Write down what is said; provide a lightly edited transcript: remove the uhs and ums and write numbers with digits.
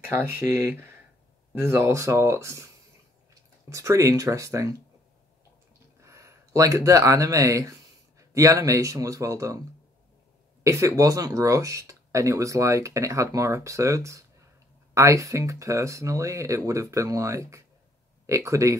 Kashii. There's all sorts. It's pretty interesting. Like, the anime, the animation was well done. If it wasn't rushed and it was like, and it had more episodes, I think personally it would have been like, it could